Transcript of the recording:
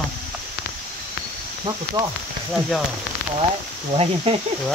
Mắc của cho. Là giờ. Ôi,